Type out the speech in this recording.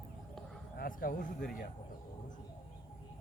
আজকে ওষুধের ইয়া কথা তো ওষুধ।